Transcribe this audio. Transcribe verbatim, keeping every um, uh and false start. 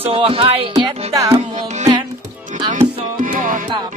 So high at the moment, I'm so caught up.